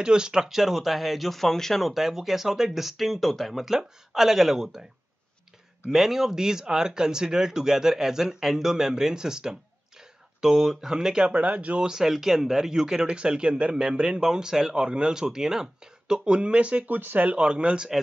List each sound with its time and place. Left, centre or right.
0.0 s speech: right
0.5 s speech: centre
1.9 s speech: centre
3.6 s speech: centre
5.9 s speech: centre
11.2 s speech: right
11.8 s speech: centre
13.0 s speech: right
16.3 s speech: right
16.8 s speech: right
17.4 s speech: right